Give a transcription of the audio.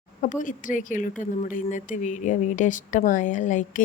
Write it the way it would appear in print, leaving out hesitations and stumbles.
അപ്പോൾ ഇത്രയൊക്കെയുള്ളൂ കേട്ടോ നമ്മുടെ ഇന്നത്തെ വീഡിയോ. വീഡിയോ ഇഷ്ടമായാൽ ലൈക്ക്.